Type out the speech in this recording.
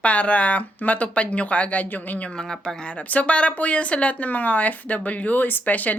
Para matupad nyo kaagad yung inyong mga pangarap. So para po yan sa lahat ng mga OFW, especially